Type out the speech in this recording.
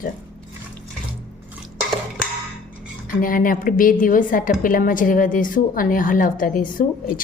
અને આને આપણે 2 દિવસ આ તપેલામાં જ રહેવા દઈશું અને હલાવતા રહીશું.